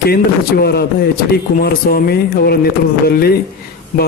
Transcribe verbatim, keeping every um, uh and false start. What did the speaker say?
ಕೇಂದ್ರ ಸಚಿವರಾದ H D Kumaraswamy ಅವರ ನೇತೃತ್ವದಲ್ಲಿ.